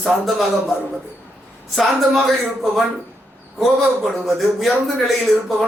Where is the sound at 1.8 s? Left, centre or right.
Centre.